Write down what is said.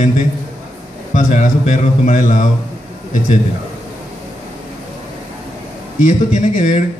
Pasear a sus perros, tomar helado, etc. Y esto tiene que ver